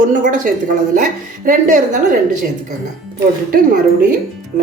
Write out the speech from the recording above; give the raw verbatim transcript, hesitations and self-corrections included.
ஒன்று கூட சேர்த்துக்கலாம். அதில் ரெண்டு இருந்தாலும் ரெண்டு சேர்த்துக்கோங்க. போட்டுட்டு மறுபடியும்.